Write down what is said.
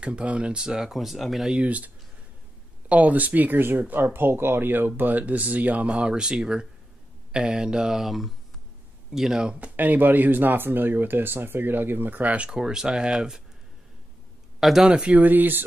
Components. I mean, I used all the speakers are Polk Audio, but this is a Yamaha receiver. And, you know, anybody who's not familiar with this, I figured I'll give them a crash course. I've done a few of these.